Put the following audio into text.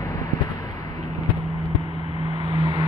(no speech)